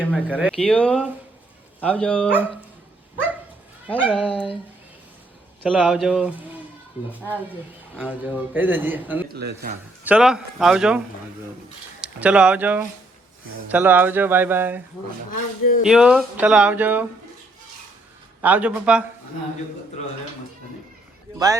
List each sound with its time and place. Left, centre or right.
0.0 s speech: centre
3.8 s speech: centre
5.6 s a man's voice: centre
9.3 s speech: right
10.0 s a man's voice: centre
15.9 s speech: centre
18.4 s speech: centre
21.3 s speech: centre